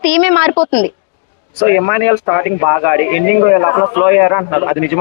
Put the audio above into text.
థీమే మారిపోతుంది. So Emmanuel starting బాగా ఆడి ending లోపల స్లో అయ్యారు అంటున్నారు, అది నిజమా?